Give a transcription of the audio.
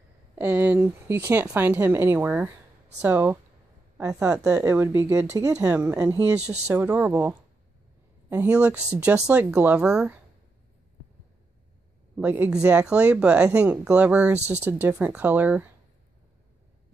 And you can't find him anywhere. So I thought that it would be good to get him, and he is just so adorable. And he looks just like Glover. Like, exactly, but I think Glover is just a different color.